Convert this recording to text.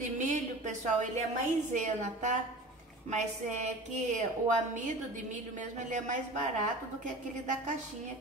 De milho, pessoal, ele é maisena, tá? Mas é que o amido de milho mesmo, ele é mais barato do que aquele da caixinha.